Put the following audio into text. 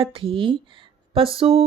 થી પશુ.